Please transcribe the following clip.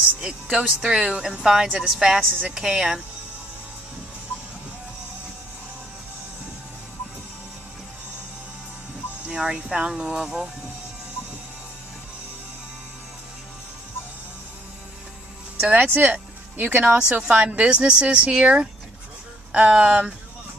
It goes through and finds it as fast as it can. They already found Louisville. So that's it. You can also find businesses here.